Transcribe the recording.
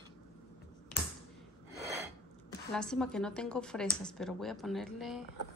Lástima que no tengo fresas, pero voy a ponerle.